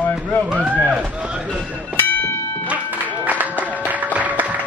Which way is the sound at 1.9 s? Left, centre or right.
Left.